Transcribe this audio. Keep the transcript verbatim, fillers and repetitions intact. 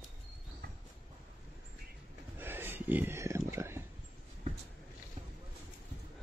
ये है हमारा।